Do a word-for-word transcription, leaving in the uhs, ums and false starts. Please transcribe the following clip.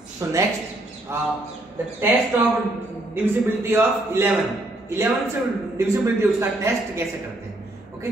So next, the test of divisibility of eleven. Eleven से divisibility उसका test कैसे करते हैं? ओके।